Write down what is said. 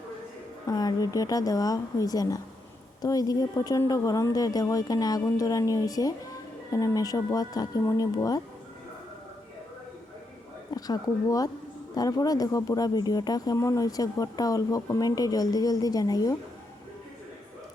আর ভিডিওটা দেওয়া হয়েছে না। তো এদিকে প্রচণ্ড গরম দিয়ে দেখো এখানে আগুন ধরানি হয়েছে। এখানে মেশো বুয়াত, কাকিমণি বুয়াত, কাকু বুয়াত। তারপরে দেখো পুরা ভিডিওটা কেমন হয়েছে ঘরটা, অল্প কমেন্টে জলদি জলদি জানাইও।